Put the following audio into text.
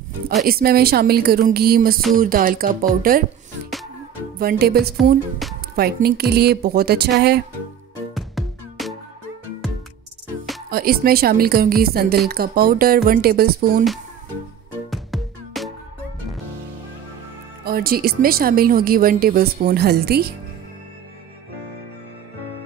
और इसमें मैं शामिल करूँगी मसूर दाल का powder 1 tablespoon, whitening के लिए बहुत अच्छा है। और इसमें शामिल करूँगी संदल का पाउडर 1 टेबलस्पून। और जी इसमें शामिल होगी 1 टेबलस्पून हल्दी।